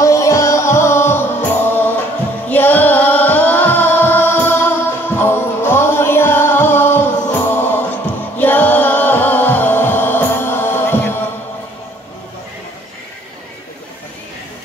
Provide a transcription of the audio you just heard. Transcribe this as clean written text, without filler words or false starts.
Ya Allah, ya Allah, ya Allah, ya.